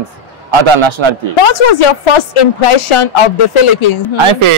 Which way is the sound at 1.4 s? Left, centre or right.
Left.